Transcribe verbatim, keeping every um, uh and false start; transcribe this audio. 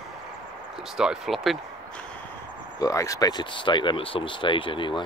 It started flopping, but I expected to stake them at some stage anyway.